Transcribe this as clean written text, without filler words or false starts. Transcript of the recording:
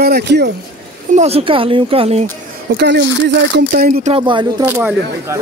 Aqui, ó, o nosso Carlinho, o Carlinho. Ô Carlinho, me diz aí como tá indo o trabalho.